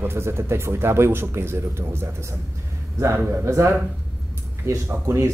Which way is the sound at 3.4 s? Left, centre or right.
Right.